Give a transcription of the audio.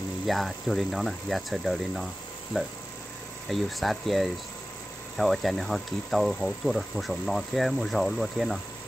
Ya cho lên nó nè, ya sợ đời lên nó lợi. Dù xã thì theo ở nhà họ ký tàu hỗ tua được một số nó thế một rõ luôn thế nó.